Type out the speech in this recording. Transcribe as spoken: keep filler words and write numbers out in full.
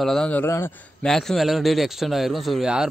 அதான் சொல்கிறேன். மேக்ஸிமம் எல்லோரும் டேட் எக்ஸ்டெண்ட் ஆகிருக்கும். ஸோ யார்.